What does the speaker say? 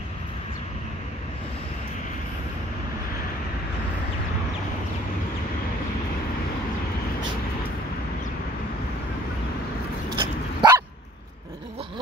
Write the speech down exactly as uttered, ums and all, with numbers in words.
(no speech)